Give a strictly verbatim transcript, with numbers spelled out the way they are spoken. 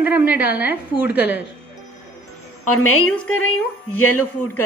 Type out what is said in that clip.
अंदर हमने डालना है फूड कलर और मैं यूज कर रही हूँ yellow food colour.